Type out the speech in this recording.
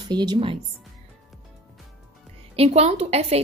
Feia demais. Enquanto é feito